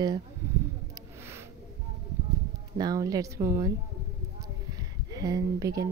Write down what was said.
Now let's move on and begin.